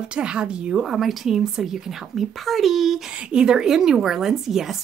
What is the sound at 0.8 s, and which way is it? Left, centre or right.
A woman's voice, centre.